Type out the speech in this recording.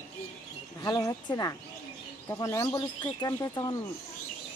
ভালো হচ্ছে না। তখন অ্যাম্বুলেন্সকে ক্যাম্পে তখন।